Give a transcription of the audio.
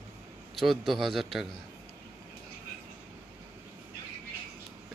14,000 টাকা।